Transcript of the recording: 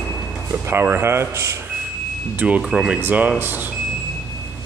The power hatch, dual chrome exhaust.